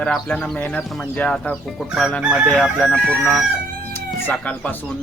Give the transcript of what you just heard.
तर आपल्याला मेहनत म्हणजे आता कुक्कुटपालनमध्ये आपल्याला पूर्ण सकाळपासून.